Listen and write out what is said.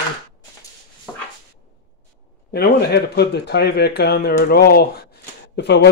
And I wouldn't have had to put the Tyvek on there at all if I